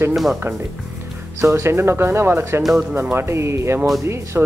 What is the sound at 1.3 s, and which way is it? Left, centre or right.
A man's voice, right.